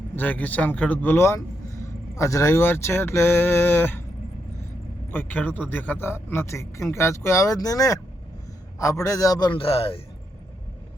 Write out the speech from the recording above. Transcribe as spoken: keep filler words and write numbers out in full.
જય કિસાન, ખેડૂત બલવાન. આજ રવિવાર છે એટલે કોઈ ખેડૂતો દેખાતા નથી, કેમ કે આજ કોઈ આવે જ નહીં ને, આપણે જ આવવાનું થાય.